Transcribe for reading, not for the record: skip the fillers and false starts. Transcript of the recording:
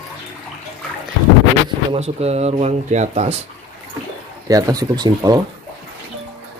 Ini kita masuk ke ruang di atas. Di atas cukup simpel.